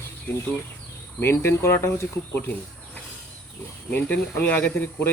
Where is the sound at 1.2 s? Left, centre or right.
Left.